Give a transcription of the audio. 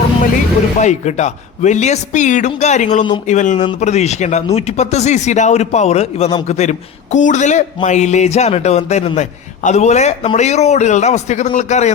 Normally ഒരു bike കേട്ടാ, വലിയ സ്പീഡും കാര്യങ്ങളൊന്നും ഇവനിൽ നിന്ന് പ്രതീക്ഷിക്കേണ്ട. 110 cc ആ ഒരു പവർ ഇവ നമുക്ക് തരും. കൂടുതൽ മൈലേജ് ആണ് കേട്ടോ ഇവൻ തരുന്നത്. അതുപോലെ നമ്മുടെ ഈ റോഡുകളുടെ അവസ്ഥയൊക്കെ നിങ്ങൾക്ക് അറിയാം.